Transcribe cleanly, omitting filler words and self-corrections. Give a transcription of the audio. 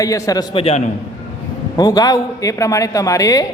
સરસ મજાનું. હું ગાઉં એ પ્રમાણે તમારે.